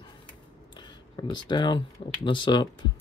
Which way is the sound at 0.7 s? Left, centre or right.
Centre.